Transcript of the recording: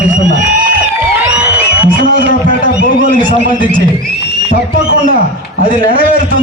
విశ్వనాథరావుపేట భూగోళకి సంబంధించి తప్పకుండా అది నెరవేరుతుంది.